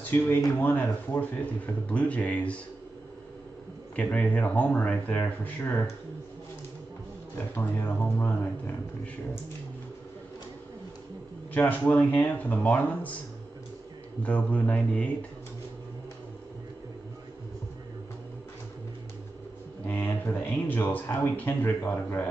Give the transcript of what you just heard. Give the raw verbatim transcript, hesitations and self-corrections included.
two eighty-one out of four fifty for the Blue Jays. Getting ready to hit a homer right there for sure. Definitely hit a home run right there, I'm pretty sure. Josh Willingham for the Marlins. Go Blue ninety-eight. And for the Angels, Howie Kendrick autograph.